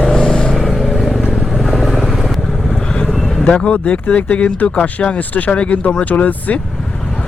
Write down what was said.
দেখো দেখতে দেখতে কিন্তু কার্শিয়াং স্টেশনে কিন্তু আমরা চলে এসেছি।